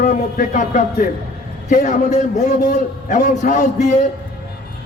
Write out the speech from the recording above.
মধ্যে কাটছে, সে আমাদের মনোবল এবং সাহস দিয়ে।